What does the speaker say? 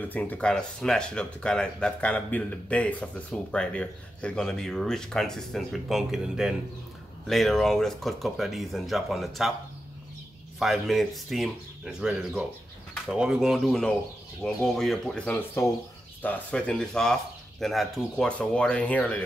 Thing to kind of smash it up to kind of that kind of build the base of the soup right there. So it's gonna be rich, consistent with pumpkin, and then later on we'll just cut a couple of these and drop on the top. 5 minutes steam, and it's ready to go. So what we're gonna do now, we're gonna go over here, put this on the stove, start sweating this off, then add 2 quarts of water in here, let it